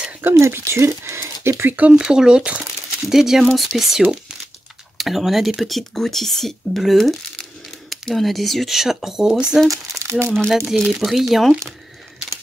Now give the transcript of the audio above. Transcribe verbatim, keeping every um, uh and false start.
Comme d'habitude. Et puis comme pour l'autre, des diamants spéciaux. Alors on a des petites gouttes ici bleues. Là on a des yeux de chat roses. Là on en a des brillants.